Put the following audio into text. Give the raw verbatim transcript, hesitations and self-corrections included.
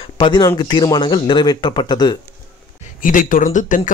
பதினான்கு தீர்மானங்கள் நிறைவேற்றப்பட்டது. இதைத் தொடர்ந்து தென்காசி.